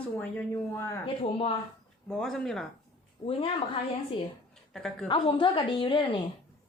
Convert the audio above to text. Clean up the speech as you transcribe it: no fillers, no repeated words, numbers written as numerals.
สวยยัว เฮ็ดผมบ่ ๆบอสำนี่ล่ะ อุ้ยงามบักคักเฮ็ดจังซี่ แต่ก็เกือบ เอาผมเธอก็ดีอยู่เด้อนี่